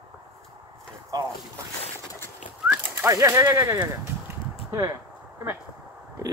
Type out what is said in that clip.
Oh, all right, here. Here, come here.